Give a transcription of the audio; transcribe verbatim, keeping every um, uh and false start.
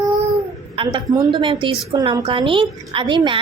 అంతకుముందు మేము తీసుకున్నాం, కానీ అది.